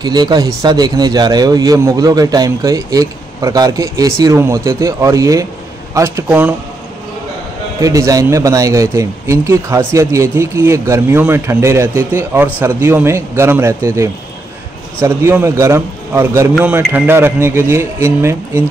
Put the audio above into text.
किले का हिस्सा देखने जा रहे हो, ये मुग़लों के टाइम के एक प्रकार के एसी रूम होते थे और ये अष्टकोण के डिज़ाइन में बनाए गए थे। इनकी खासियत ये थी कि ये गर्मियों में ठंडे रहते थे और सर्दियों में गर्म रहते थे। सर्दियों में गर्म और गर्मियों में ठंडा रखने के लिए इनमें इन।